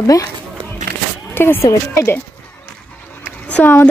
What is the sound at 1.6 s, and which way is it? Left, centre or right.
Speech, left.